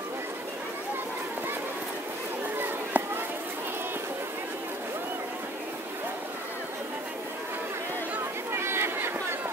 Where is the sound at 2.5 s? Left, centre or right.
Right.